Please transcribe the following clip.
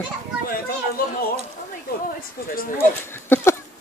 Go on, Anton, there's a lot more. Oh my god. Look, there's more.